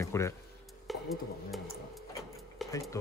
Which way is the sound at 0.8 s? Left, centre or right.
Centre.